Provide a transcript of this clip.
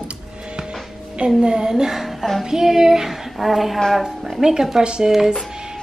And then up here, I have my makeup brushes.